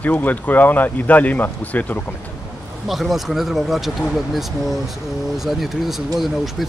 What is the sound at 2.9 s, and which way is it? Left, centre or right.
Speech, centre.